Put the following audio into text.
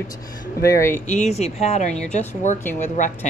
Very easy pattern. You're just working with rectangles.